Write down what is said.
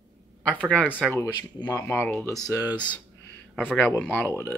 I forgot exactly which model this is. I forgot what model it